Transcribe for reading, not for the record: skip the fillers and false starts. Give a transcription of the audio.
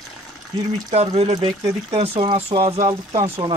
Bir miktar böyle bekledikten sonra, su azaldıktan sonra.